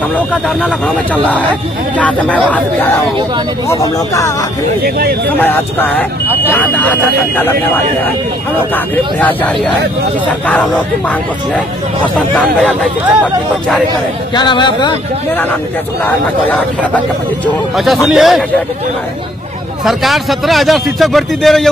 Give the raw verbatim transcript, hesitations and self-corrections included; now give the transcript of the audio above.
हम लोग का धरना लखनऊ में चल रहा है, जहाँ से मैं वहाँ से भी आया हूँ। अब हम लोग का आखिरी समय आ चुका है, जहाँ से आचार संहिता लगने वाली है। हम लोग का आखिरी प्रयास जारी है कि सरकार हम लोग की मांग को सुने और संतानवे या नई शिक्षक भर्ती को जारी करे। क्या नाम है आपका? मेरा नाम नितेश शुक्ला है, मैं दो हजार अठारह बैच का पतित हूँ। अच्छा सुनिए, सरकार सत्रह हजार शिक्षक भर्ती दे रही है।